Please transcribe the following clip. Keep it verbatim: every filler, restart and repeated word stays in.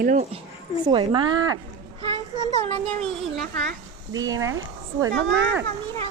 ลูก สวยมาก ทางขึ้นตรงนั้นยังมีอีกนะคะ ดีไหม สวย แต่ว่า มาก เขามีทาง